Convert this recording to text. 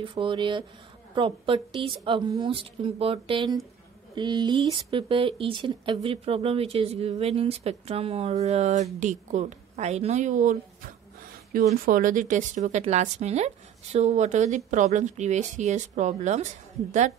4 year properties are most important. Please prepare each and every problem which is given in Spectrum or Decode. I know you won't follow the textbook at last minute. So whatever the problems, previous year's problems, that